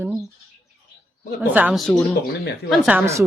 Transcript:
มัน 30 ตรงนี่แม่ที่ มัน 30